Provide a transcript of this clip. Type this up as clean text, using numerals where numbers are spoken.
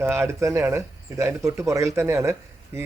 അടുത്ത് തന്നെയാണ് ഇത്. അതിന്റെ തൊട്ട് പുറകിൽ തന്നെയാണ് ഈ